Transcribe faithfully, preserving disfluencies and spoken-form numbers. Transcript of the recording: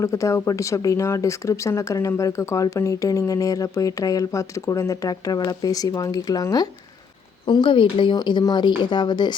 உங்களுக்கு தேவைப்பட்டுச்சு அப்படின்னா டிஸ்கிரிப்ஷனில் இருக்கிற நம்பருக்கு கால் பண்ணிவிட்டு நீங்கள் நேரில் போய் ட்ரையல் பார்த்துட்டு கூட இந்த டிராக்டரை விலை பேசி வாங்கிக்கலாங்க. உங்கள் வீட்லேயும் இது மாதிரி ஏதாவது.